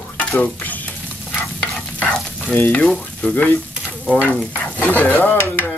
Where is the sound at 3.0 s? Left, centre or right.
Left.